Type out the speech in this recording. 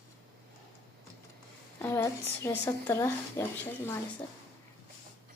Evet, resetleri yapacağız maalesef.